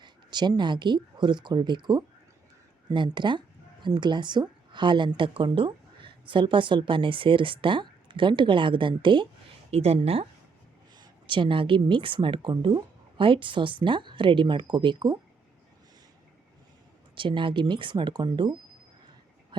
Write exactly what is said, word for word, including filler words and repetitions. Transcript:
ಚೆನ್ನಾಗಿ ಹುರಿದುಕೊಳ್ಬೇಕು. ನಂತರ ಒಂದು ಗ್ಲಾಸು ಹಾಲನ್ನು ತಕ್ಕೊಂಡು ಸ್ವಲ್ಪ ಸ್ವಲ್ಪನೇ ಸೇರಿಸ್ತಾ ಗಂಟುಗಳಾಗದಂತೆ ಇದನ್ನು ಚೆನ್ನಾಗಿ ಮಿಕ್ಸ್ ಮಾಡಿಕೊಂಡು ವೈಟ್ ಸಾಸ್ನ ರೆಡಿ ಮಾಡ್ಕೋಬೇಕು. ಚೆನ್ನಾಗಿ ಮಿಕ್ಸ್ ಮಾಡಿಕೊಂಡು.